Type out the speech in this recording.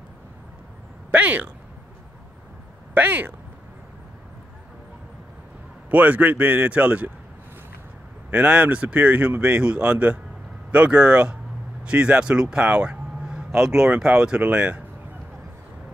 Bam. Bam. Boy, it's great being intelligent. And I am the superior human being who's under the girl. She's absolute power. All glory and power to the Lamb.